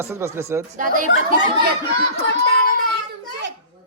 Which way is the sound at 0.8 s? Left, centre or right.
Centre.